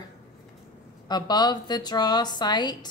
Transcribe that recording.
Above the draw sight.